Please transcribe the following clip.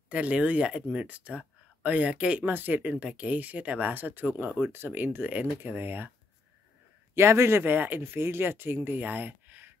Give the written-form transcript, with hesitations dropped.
Der lavede jeg et mønster, og jeg gav mig selv en bagage, der var så tung og ond, som intet andet kan være. Jeg ville være en failure, tænkte jeg.